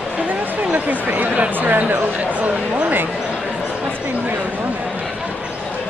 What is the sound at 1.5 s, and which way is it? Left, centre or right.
Speech, right.